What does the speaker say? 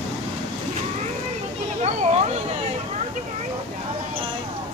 นี่เลย